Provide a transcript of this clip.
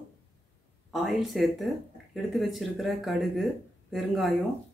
Oil சேர்த்து எடுத்து வச்சிருக்கிற கடுகு, பெருங்காயம்.